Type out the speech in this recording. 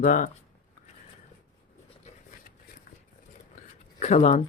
Da kalan.